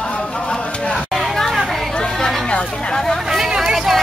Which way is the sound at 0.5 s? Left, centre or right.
Left.